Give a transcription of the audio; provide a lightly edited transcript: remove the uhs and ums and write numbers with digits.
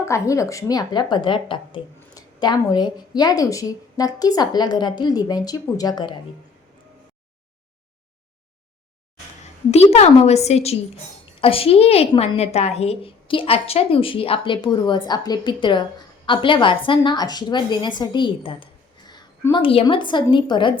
काही लक्ष्मी आपल्या पदरात टाकते. त्यामुळे या दिवशी नक्कीच आपल्या घरातील दिव्यांची पूजा करावी. दीप अमावस्येची अशीही एक मान्यता आहे की आजच्या दिवशी आपले पूर्वज, आपले पित्र आपल्या वारसांना आशीर्वाद देण्यासाठी येतात. मग यमसदनी परत.